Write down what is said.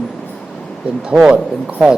เป็นโทษเป็นข้อ